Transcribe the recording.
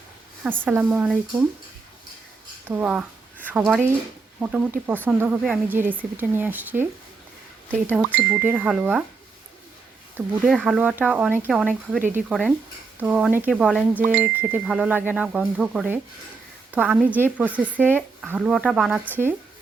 আসসালামু আলাইকুম। তো সবারই মোটামুটি পছন্দ হবে আমি যে রেসিপিটা নিয়ে আসছি। তো এটা হচ্ছে বুটের হালুয়া। তো বুটের হালুয়াটা অনেকে অনেকভাবে রেডি করেন। তো অনেকে বলেন যে খেতে ভালো লাগে না, গন্ধ করে। তো আমি যে প্রসেসে হালুয়াটা বানাচ্ছি।